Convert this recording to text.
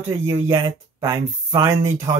To you yet, but I'm finally talking.